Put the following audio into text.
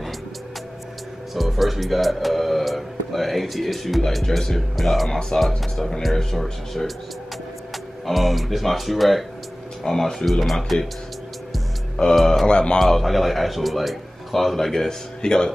So first we got like AT issue like dresser. I got all my socks and stuff in there, shorts and shirts. This is my shoe rack, all my shoes, all my kicks. I'm at Miles. I got like actual like closet, I guess. He got like